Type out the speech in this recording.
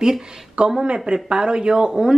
Cómo me preparo yo un